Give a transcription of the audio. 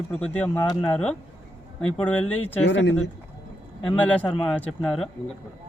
ఇప్పుడు కొద్దిగా మారినారు. ఇప్పుడు వెళ్ళి చేస్తే ఎమ్మెల్యే సార్ చెప్పినారు.